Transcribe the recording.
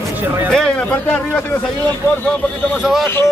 En la parte de arriba, si nos ayudan, por favor, un poquito más abajo.